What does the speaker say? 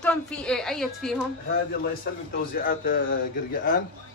في إيه ايت فيهم؟ هذه الله يسلمك توزيعات قرقعان.